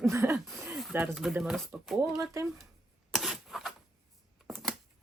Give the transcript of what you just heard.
Зараз будемо розпаковувати.